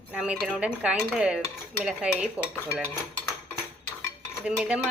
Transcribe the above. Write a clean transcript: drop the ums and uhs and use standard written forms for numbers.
நாம் இதனுடன் காய்ந்த மிளகாயை போட்டுக்கொள்ளலாம். இது மிதமாக.